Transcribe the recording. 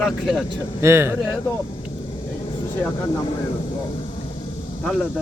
해야죠. 예. 그래도 숯이 약한 나무에는 또 달라들.